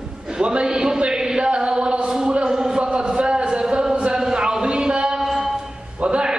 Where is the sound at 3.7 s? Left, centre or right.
Centre.